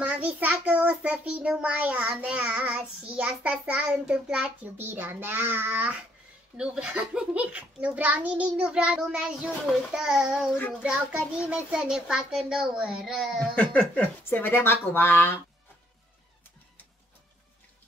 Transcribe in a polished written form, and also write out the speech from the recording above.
M-am visat că o să fii numai a mea și asta s-a întâmplat, iubirea mea. Nu vreau nimic. Nu vreau nimic, nu vreau lumea în jurul tău, nu vreau ca nimeni să ne facă nouă rău. Se vedem acum.